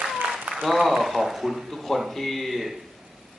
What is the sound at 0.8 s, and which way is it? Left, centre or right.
Speech, centre.